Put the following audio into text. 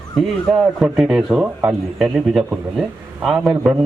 ಈಗ 20 ಡೇಸು ಅಲ್ಲಿ, ಎಲ್ಲಿ? ಬಿಜಾಪುರದಲ್ಲಿ. ಆಮೇಲೆ ಬಂದು.